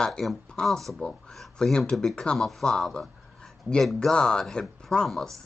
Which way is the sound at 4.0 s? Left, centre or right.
Centre.